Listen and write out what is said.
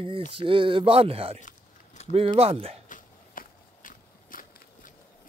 Vall här. Det blir vall.